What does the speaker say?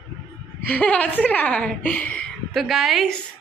हंस रहा है। तो गाइस।